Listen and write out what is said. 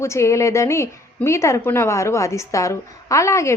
చేయలేదని మీ తరపున వారు వాదిస్తారు. అలాగే.